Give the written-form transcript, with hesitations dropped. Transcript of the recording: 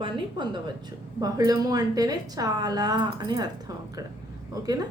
పొందవచ్చు. బహుళము అంటేనే చాలా అని అర్థం అక్కడ. ఓకేనా?